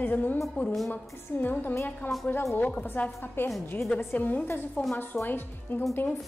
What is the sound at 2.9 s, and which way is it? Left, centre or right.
Speech, left.